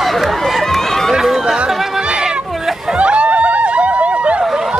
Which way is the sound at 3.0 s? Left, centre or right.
Right.